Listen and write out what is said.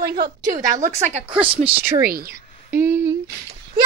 Hook too that looks like a Christmas tree. Mm-hmm.